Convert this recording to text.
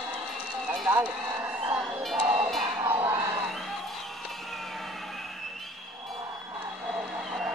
ดังๆ